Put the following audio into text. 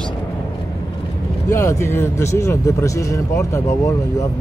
Yeah, I think the precision important, but when you have